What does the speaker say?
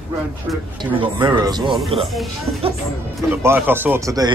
Round trip. Even got mirror as well, look at that. But the bike I saw today.